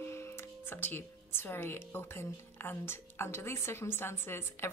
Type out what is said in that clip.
It's up to you. It's very open, and under these circumstances,